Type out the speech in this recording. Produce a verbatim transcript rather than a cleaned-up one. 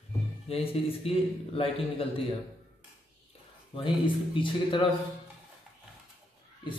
यहीं से इसकी लाइटिंग निकलती है। वहीं इसके पीछे की तरफ इस।